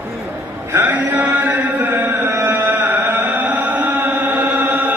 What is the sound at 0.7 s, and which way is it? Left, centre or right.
Mantra, right.